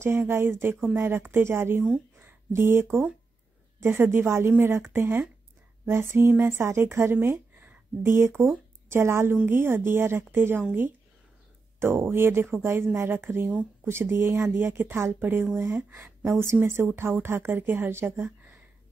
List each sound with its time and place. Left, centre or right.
0.0 s a woman's voice: right
2.1 s a sound: right
3.8 s a woman's voice: right
16.3 s a woman's voice: right